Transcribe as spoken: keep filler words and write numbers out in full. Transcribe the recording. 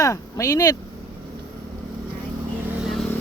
Mainit.